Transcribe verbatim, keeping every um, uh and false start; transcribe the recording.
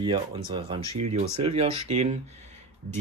Hier unsere Rancilio Silvia stehen.